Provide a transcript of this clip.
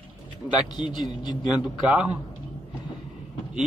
Daqui de dentro do carro.